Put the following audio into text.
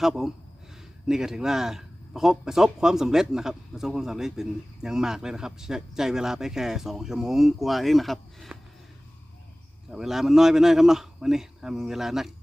ครับผม นี่ก็ถือว่าประสบความสำเร็จนะครับ ประสบความสำเร็จเป็นอย่างมากเลยนะครับใช้เวลาไปแค่2 ชั่วโมงกว่าเองนะครับ แต่เวลามันน้อยไปหน่อยครับเนาะวันนี้ถ้ามีเวลานัก